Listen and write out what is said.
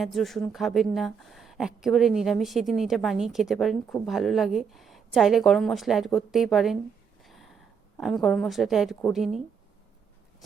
রসুন খাবেন না, একেবারে নিরামিষ, সেদিন এটা বানিয়ে খেতে পারেন, খুব ভালো লাগে। চাইলে গরম মশলা অ্যাড করতেই পারেন, আমি গরম মশলাটা অ্যাড করিনি।